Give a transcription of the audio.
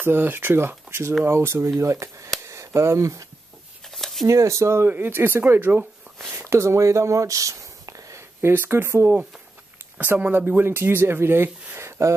Trigger, which is what I also really like. Yeah, so it's a great drill. It doesn't weigh that much. It's good for someone that'd be willing to use it every day.